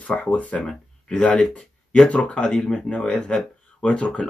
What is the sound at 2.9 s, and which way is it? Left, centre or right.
Speech, left.